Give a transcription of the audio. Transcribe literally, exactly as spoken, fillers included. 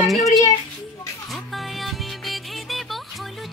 খোপায় আমি বেঁধে দেব হলুদ।